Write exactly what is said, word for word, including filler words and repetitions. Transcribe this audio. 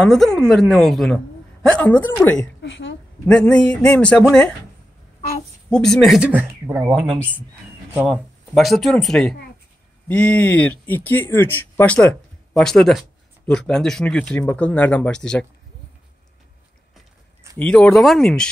Anladın mı bunların ne olduğunu? Ha, anladın mı burayı? Ne, ne, ne mesela bu ne? Evet. Bu bizim ev değil mi? Bravo, anlamışsın. Tamam. Başlatıyorum süreyi. Bir, iki, üç. Başla. Başladı. Dur ben de şunu götüreyim bakalım nereden başlayacak. İyi de orada var mıymış?